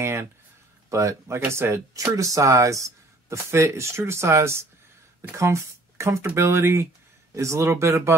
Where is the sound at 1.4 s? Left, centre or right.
Right.